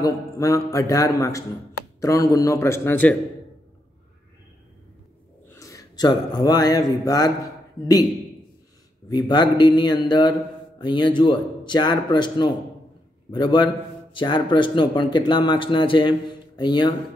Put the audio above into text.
18 માર્ક્સનો, 3 ગુણનો પ્રશ્ન છે. ચલો, હવે અહીંયા વિભાગ ડી. વિભાગ ડીની અંદર અહીંયા જુઓ, ચાર પ્રશ્નો, બરાબર? ચાર પ્રશ્નો પણ કેટલા માર્ક્સના છે અહીંયા?